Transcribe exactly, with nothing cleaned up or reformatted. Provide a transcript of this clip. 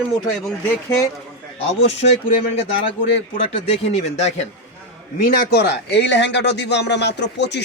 মুঠো এবং দেখে অবশ্যই কুরিয়ারম্যানকে দাঁড়া করে প্রোডাক্টটা দেখে নেবেন। দেখেন মিনা করা এই লেহেঙ্গাটা দিব আমরা মাত্র পঁচিশ।